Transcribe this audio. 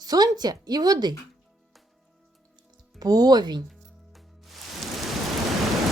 Сонця і води. Повінь.